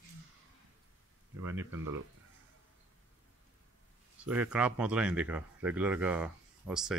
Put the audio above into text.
ఇవన్నీ పిందెలు. సో ఇక క్రాప్ మొదలైంది, ఇక రెగ్యులర్గా వస్తాయి.